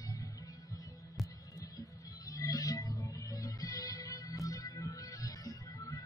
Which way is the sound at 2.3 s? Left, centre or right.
Left.